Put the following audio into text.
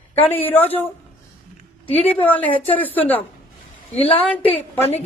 కానీ ఈరోజు టీడీపీ వాళ్ళని హెచ్చరిస్తున్నాం, ఇలాంటి పనికి.